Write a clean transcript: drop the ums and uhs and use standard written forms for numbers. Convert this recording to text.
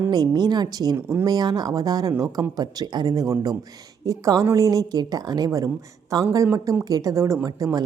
அன்னை மீனாட்சியின் உண்மையான அவதார நோக்கம் பற்றி அறிந்து கொண்டோம். இக்காணொளியினை கேட்ட அனைவரும் தாங்கள் மட்டும் கேட்டதோடு மட்டுமல்ல.